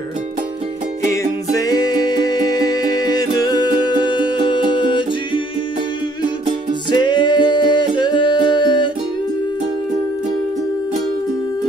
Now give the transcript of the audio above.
In Xanadu, Xanadu.